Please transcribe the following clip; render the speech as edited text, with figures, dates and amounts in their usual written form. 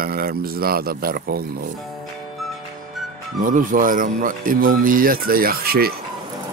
Ənənələrimiz daha da bərpa olunub. Novruz bayramına ümumiyyətlə yaxşı.